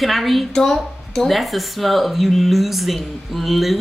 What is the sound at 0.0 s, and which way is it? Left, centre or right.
A woman's voice, centre.